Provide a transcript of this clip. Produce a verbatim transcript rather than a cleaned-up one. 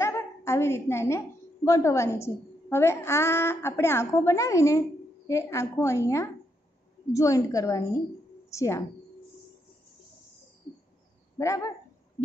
બરાબર? આવી રીતના એને ગોઠવવાની છે. હવે આ આપણે આંખો બનાવીને એ આંખો અહીંયા જોઈન્ટ કરવાની છે આમ, બરાબર?